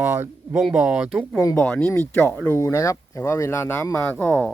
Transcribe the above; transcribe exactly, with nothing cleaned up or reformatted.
วงบ่อทุกวงบ่อนี้มีเจาะรูนะครับ แต่ว่าเวลาน้ำมาก็